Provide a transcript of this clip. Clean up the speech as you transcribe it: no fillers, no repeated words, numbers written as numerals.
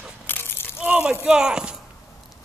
Oh my gosh!